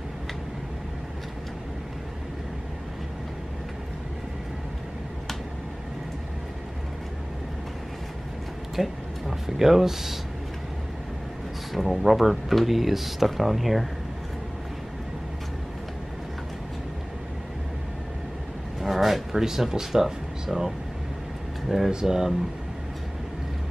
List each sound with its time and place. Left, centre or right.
8.8 s speech: right
9.6 s speech: centre
11.7 s speech: centre
18.8 s a sound: centre
19.4 s speech: centre